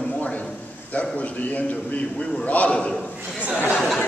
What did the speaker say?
The morning, that was the end of me. We were out of there.